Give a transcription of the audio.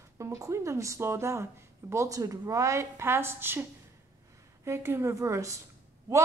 But McQueen didn't slow down. He bolted right past Chick in reverse.